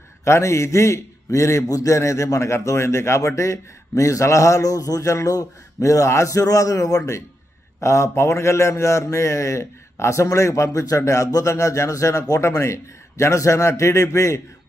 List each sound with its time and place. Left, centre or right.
0.2 s a man's voice: left